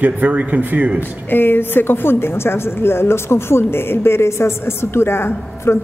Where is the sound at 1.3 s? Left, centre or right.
Left.